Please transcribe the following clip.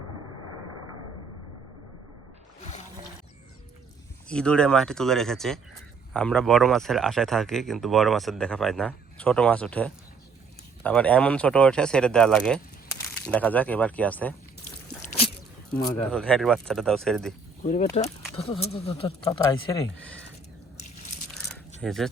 ইঁদুরে মাটি তুলে রেখেছে। আমরা বড় মাছের আশায় থাকি, কিন্তু বড় মাছের দেখা পাই না, ছোট মাছ উঠে। আবার এমন ছোট ওঠে ছেড়ে দেওয়া লাগে। দেখা যাক এবার কি আছে। ঘেরের বাচ্চাটা দাও, ছেড়ে দি। বেটা। তা আইছে রে। এই যে।